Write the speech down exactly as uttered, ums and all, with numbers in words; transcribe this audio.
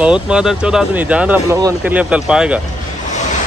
बहुत मादर चौदह आदमी जान रहा ब्लॉग ऑन कर लिए, अब कल पाएगा।